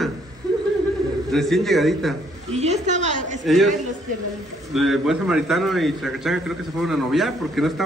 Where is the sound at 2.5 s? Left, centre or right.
Centre.